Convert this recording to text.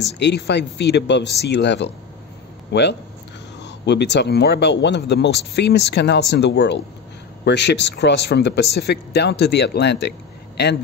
Is 85 feet above sea level. Well, we'll be talking more about one of the most famous canals in the world, where ships cross from the Pacific down to the Atlantic and